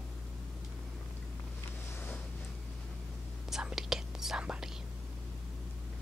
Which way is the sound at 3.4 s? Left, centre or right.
Centre.